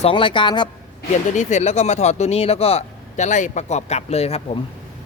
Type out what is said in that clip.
2 รายการครับ เปลี่ยนตัวนี้เสร็จแล้วก็มาถอดตัวนี้แล้วก็จะไล่ประกอบกลับเลยครับผม